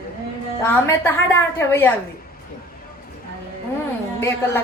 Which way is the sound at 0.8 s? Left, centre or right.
Centre.